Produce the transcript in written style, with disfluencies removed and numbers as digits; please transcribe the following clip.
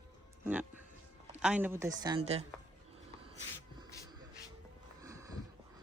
Ya, aynı bu desende.